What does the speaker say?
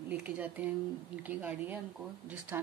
लेके जाते हैं, उनकी गाड़ी है, उनको जिस स्थान।